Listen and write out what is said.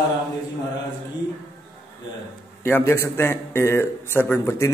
रामदेव जी महाराज की जय। ये आप देख सकते हैं, ये सरपंच प्रतिनिधि।